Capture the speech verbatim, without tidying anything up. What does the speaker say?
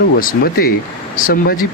Vasmate, Sambhaji.